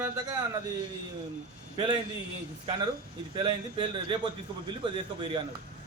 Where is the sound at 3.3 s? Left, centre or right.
Centre.